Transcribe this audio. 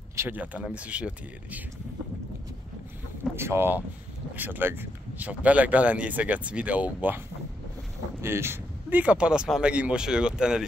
És egyáltalán nem biztos, hogy a tiéd is. És ha esetleg csak belenézegetsz videókba, és Lika paraszt már megint mosolyogott Tenerife.